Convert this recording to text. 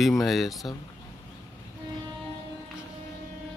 Gym है ये सब।